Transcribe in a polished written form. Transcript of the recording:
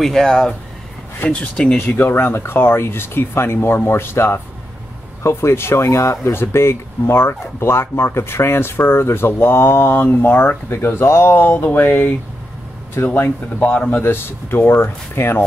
We have, interesting as you go around the car, you just keep finding more and more stuff. Hopefully it's showing up. There's a big mark, black mark of transfer. There's a long mark that goes all the way to the length of the bottom of this door panel.